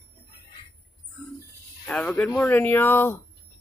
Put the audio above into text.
Have a good morning, y'all.